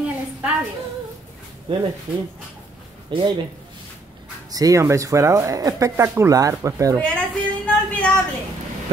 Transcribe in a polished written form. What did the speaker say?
En el estadio. Dele, sí. Ahí ve. Sí, hombre, si fuera espectacular, pues, pero... Hubiera sido inolvidable.